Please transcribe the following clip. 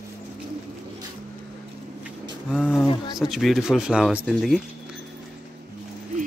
Wow, such beautiful flowers, Tendigi.